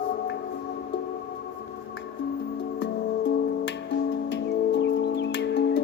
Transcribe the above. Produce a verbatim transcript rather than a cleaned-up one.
(no speech)